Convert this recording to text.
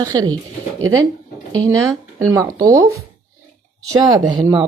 آخره. إذن هنا المعطوف شابه.